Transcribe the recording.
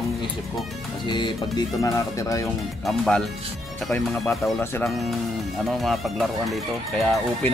Isip ko. Kasi pag dito na nakatira yung kambal, at saka yung mga bata, wala silang ano, mga paglaruan dito. Kaya open.